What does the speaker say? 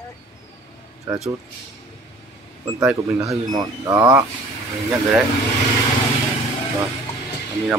Chờ chút. Vân tay của mình nó hơi bị mòn. Đó, mình nhận rồi đấy. Rồi, mình.